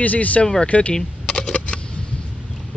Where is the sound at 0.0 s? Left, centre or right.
Left.